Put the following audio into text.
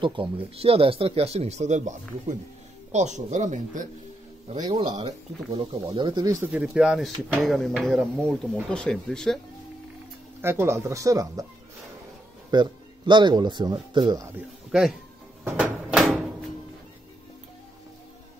Comode sia a destra che a sinistra del barbecue, quindi posso veramente regolare tutto quello che voglio. Avete visto che i ripiani si piegano in maniera molto molto semplice. Ecco l'altra serranda per la regolazione dell'aria, ok?